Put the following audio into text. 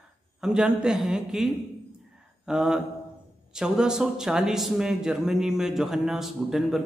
हम जानते हैं कि 1440 में जर्मनी में जोहन्नास गुटेनबर्ग।